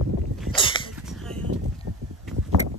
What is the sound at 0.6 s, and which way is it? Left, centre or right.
Dog, centre.